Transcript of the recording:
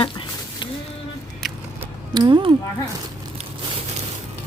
อืม หวานฮะ